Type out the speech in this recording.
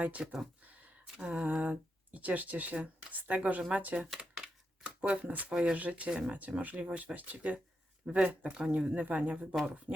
To i cieszcie się z tego, że macie wpływ na swoje życie, macie możliwość właściwie wy dokonywania wyborów. Nie?